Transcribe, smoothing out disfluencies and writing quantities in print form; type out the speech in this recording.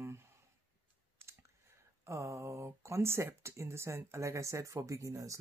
concept in the sense, like I said, for beginners.